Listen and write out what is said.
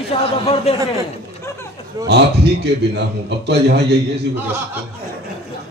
शाह ज़फर देखे। आप ही के बिना हूँ। अब तो यहाँ यही है, इसी को कह सकता हूँ।